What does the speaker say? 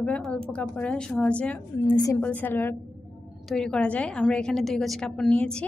অল্প কাপড়ে সহজে সিম্পল সালোয়ার তৈরি করা যায়। আমরা এখানে 2 গজ কাপড় নিয়েছি।